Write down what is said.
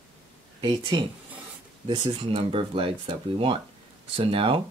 18. This is the number of legs that we want. So now